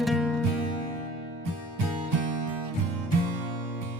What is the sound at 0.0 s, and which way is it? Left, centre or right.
Music, centre.